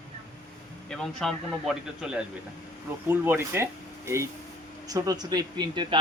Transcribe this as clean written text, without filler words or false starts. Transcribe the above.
এবং সম্পূর্ণ বডিতে চলে আসবে এটা, পুরো ফুল বডিতে এই ছোট ছোট এই প্রিন্টের।